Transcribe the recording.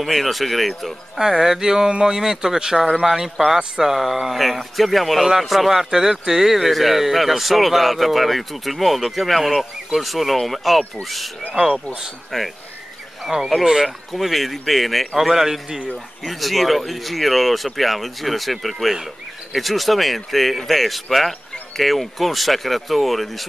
Meno segreto? È di un movimento che ha le mani in pasta, chiamiamolo dall'altra parte del Tevere. Esatto, no, non solo dall'altra parte, di tutto il mondo, chiamiamolo col suo nome, Opus. Opus. Opus. Allora, come vedi bene, opera di Dio. Il giro lo sappiamo, il giro è sempre quello. E giustamente Vespa, che è un consacratore di